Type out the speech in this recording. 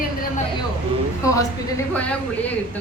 എന്തിനാന്നറിയോ? ഹോസ്പിറ്റലിൽ പോയാൽ ഗുളിക കിട്ടും.